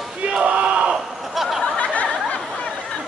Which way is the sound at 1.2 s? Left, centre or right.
Centre.